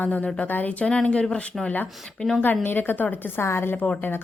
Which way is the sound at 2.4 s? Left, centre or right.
Left.